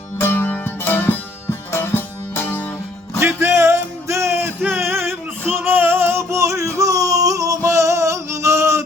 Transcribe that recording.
Gidem dedim suna boylum ağladı.